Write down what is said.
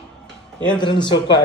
Entra no seu quarto.